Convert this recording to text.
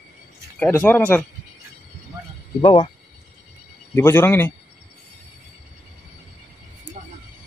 Kayak ada suara, Mas Ar. Di bawah. Di bawah jurang ini.